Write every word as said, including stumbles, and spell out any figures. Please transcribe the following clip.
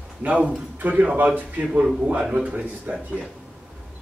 Now, talking about people who are not registered here.